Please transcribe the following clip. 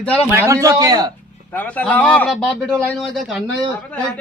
તારા માની લાવવાનું. તમે તો લાવો. આપણા બાપ બેટો લાઈન હોય કે કાનના.